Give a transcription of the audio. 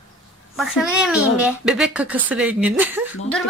Bakabilir miyim bir? Bebek kakası renginde. Dur.